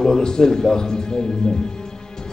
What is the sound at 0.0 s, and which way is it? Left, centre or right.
Speech, centre.